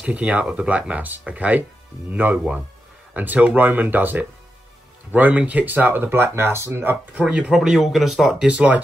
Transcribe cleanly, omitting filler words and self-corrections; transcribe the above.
Kicking out of the Black Mass, okay? No one. Until Roman does it. Roman kicks out of the Black Mass, and you're probably all going to start disliking